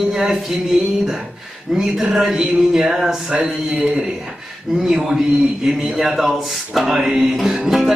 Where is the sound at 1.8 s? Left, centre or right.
Centre.